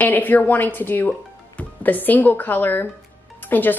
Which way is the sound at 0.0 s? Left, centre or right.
Left.